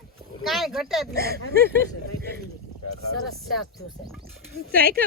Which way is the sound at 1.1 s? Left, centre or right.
Right.